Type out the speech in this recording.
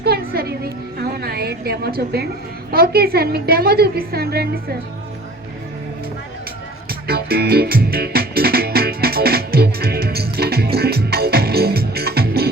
తీసుకోండి సార్ ఇది. అవునా? ఏ డెమో చూపించండి. ఓకే సార్, మీకు డెమో చూపిస్తాను, రండి సార్.